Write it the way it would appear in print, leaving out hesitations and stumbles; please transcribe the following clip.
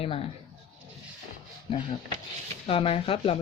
มานะครับ ต่อมาครับเรา